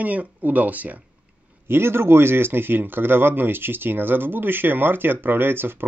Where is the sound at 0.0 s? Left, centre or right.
Right.